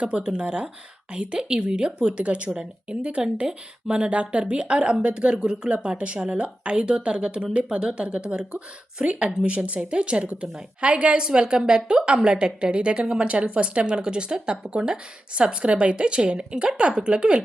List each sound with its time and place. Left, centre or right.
0.0 s a woman's voice: right
2.1 s a woman's voice: right